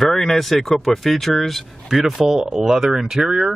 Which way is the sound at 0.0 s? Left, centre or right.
Centre.